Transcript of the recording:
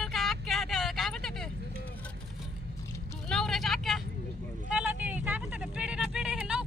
काय अख्ख्या त्या काय म्हणते ते नवऱ्याच्या अख्ख्या ह्याला ते काय म्हणते ते पिढी ना पिढी हे.